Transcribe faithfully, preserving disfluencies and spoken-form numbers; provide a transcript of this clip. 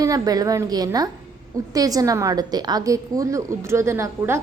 ಬೆಳವಣಿಗೆಯನ್ನು ಉತ್ತೇಜನ ಮಾಡುತ್ತೆ, ಹಾಗೆ ಕೂದಲು ಉದುರೋದನ್ನು ಕೂಡ.